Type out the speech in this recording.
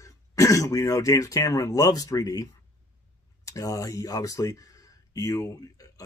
We know James Cameron loves 3D. He obviously, you.